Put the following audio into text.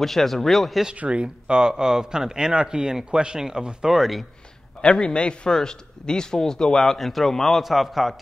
Which has a real history of kind of anarchy and questioning of authority. Every May 1st, these fools go out and throw Molotov cocktails.